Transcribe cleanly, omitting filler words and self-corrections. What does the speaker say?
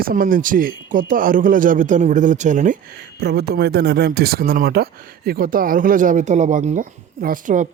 సంబంధించి కొత్త అర్హుల జాబితాను విడుదల చేయాలని ప్రభుత్వం అయితే నిర్ణయం తీసుకుందనమాట. ఈ కొత్త అర్హుల జాబితాలో భాగంగా రాష్ట్ర